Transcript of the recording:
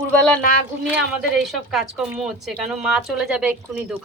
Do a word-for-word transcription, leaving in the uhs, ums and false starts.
দুপুরবেলা না ঘুমিয়ে আমাদের এইসব কাজকর্ম হচ্ছে, কেন মা চলে যাবে এক্ষুনি দোকান।